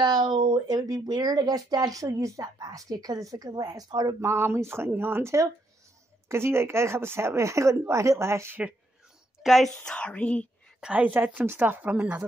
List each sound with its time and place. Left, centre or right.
0.0 s speech: right
4.2 s speech: right
9.4 s a woman's voice: centre
9.8 s a woman's voice: centre
10.8 s speech: centre